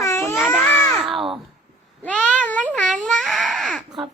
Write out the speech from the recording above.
คุณนะดาว แม่มันหันมา ขอบ